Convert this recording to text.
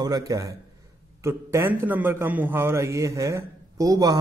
क्या है? तो 10th number का मुहावरा ये है, पो।